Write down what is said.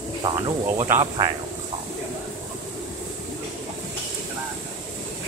挡着我，我咋拍？我靠！